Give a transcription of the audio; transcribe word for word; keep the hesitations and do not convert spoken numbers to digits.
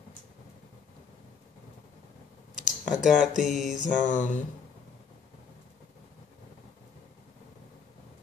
I got these, um,